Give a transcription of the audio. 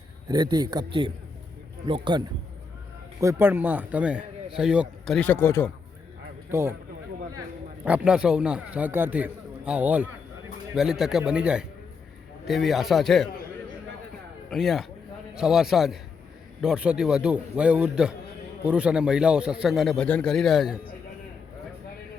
રેતી, કપચી, લોખંડ કોઈપણમાં તમે સહયોગ કરી શકો છો. તો આપના સૌના સહકારથી આ હોલ વહેલી તકે બની જાય તેવી આશા છે. અહીંયા સવાર સાંજ 150થી વધુ વયોવૃદ્ધ પુરુષ અને મહિલાઓ સત્સંગ અને ભજન કરી રહ્યા છે.